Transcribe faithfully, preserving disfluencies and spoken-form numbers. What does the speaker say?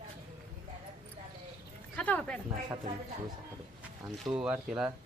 खाता का पेढा? नाही खातो मी, ऊस खातो. आणि तू आरतीला.